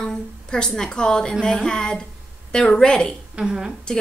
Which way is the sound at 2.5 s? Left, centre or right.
Centre.